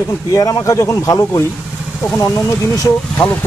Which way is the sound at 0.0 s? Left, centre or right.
Left.